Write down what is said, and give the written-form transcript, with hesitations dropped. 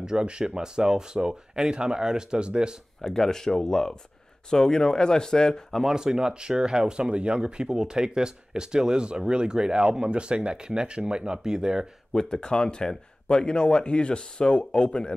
drug shit myself, so anytime an artist does this, I gotta show love. So, you know, as I said, I'm honestly not sure how some of the younger people will take this. It still is a really great album. I'm just saying that connection might not be there with the content. But you know what? He's just so open and